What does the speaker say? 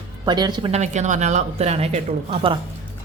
പടിയടച്ച് പിണ്ടം വെക്കാന്ന് പറഞ്ഞാലുള്ള ഉത്തരാണേ, കേട്ടോളൂ. ആ പറ.